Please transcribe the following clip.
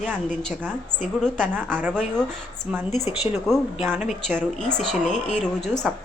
అందించగా శివుడు తన 60 మంది శిష్యులకు జ్ఞానమిచ్చారు. ఈ శిష్యులే ఈ రోజు.